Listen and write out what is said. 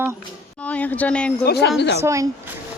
একজনে গরু আনছইন।